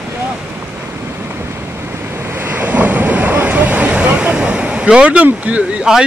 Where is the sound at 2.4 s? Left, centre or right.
Right.